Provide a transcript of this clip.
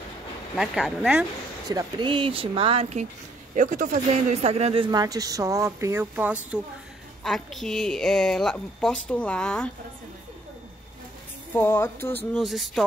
Marcaram, né? Tira print, marquem. Eu que tô fazendo o Instagram do Smart Shopping, eu posto aqui, posto lá fotos nos stories.